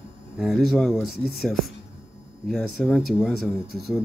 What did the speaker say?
And this one was itself. We are 71, 72. So.